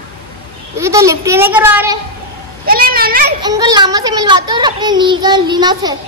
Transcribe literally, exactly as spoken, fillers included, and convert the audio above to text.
ये तो लिफ्ट ही नहीं करवा रहे। चले मैं ना इनको लामा से मिलवाता हूँ और अपनी नीगा लीना से।